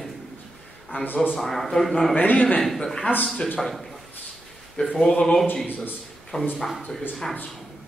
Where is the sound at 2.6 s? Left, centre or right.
Centre.